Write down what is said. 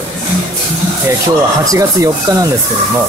今日は8月4日なんですけども、